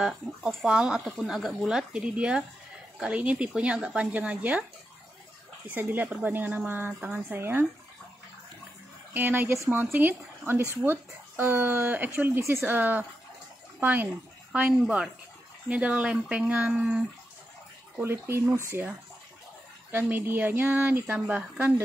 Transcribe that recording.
Oval ataupun agak bulat. Jadi dia kali ini tipenya agak panjang aja. Bisa dilihat perbandingan sama tangan saya. And I just mounting it on this wood. Actually this is a pine bark. Ini adalah lempengan kulit pinus ya. Dan medianya ditambahkan.